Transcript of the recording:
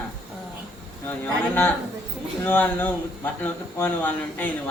So ఎవరన్నా ముసలి వాళ్ళు బట్టలు ఉతుక్కోని వాళ్ళు ఉంటే ఇది.